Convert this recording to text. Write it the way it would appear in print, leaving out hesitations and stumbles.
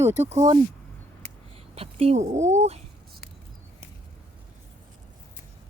วทุกคน ผักติ้วอู้ย